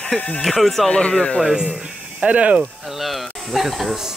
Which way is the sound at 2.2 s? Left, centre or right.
Right.